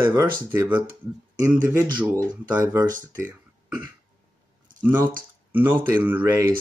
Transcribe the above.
Diversity, but individual diversity. Not in race.